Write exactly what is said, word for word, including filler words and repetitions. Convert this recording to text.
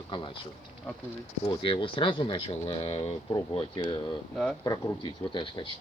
Околачивать. А коли? Вот, я его сразу начал э, пробовать э, Да. прокрутить. Вот это.